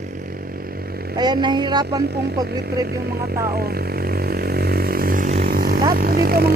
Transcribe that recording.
Kaya nahirapan pong pag-retrieve yung mga tao. Lahat po dito mga